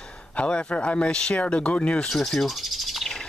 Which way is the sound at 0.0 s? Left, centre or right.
Left.